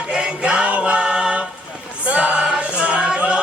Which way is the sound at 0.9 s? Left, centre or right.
Right.